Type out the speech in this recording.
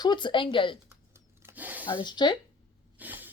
Schutzengel. Ale z czym?